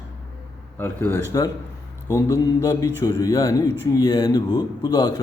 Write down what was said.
Arkadaşlar. Ondan da bir çocuğu, yani 3'ün yeğeni bu. Bu da akraba.